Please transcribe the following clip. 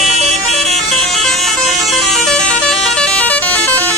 (no speech)